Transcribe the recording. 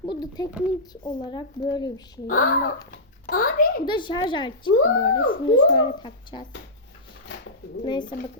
Bu da teknik olarak böyle bir şey. Abi. Bu da şarj aleti çıktı bu arada. Şunu şöyle takacağız. Neyse bakın.